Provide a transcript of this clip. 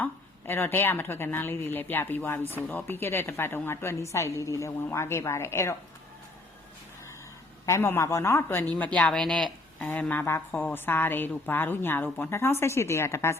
အဲ့တော့တဲအမထွက်ကနန်းလေးတွေလည်းပြပြီးသွားပြီဆိုတော့ပြီးခဲ့တဲ့တပတ်တုန်းကတွက်နီးဆိုင်လေးတွေလည်းဝင်သွားခဲ့ပါတယ်။အဲ့တော့လိုင်းပေါ်မှာပေါ့နော်တွက်နီးမပြဘဲနဲ့အဲမှာဘာခေါ်စားတယ်တို့ဘာတို့ညာတို့ပေါ့2018တည်းကတပတ်။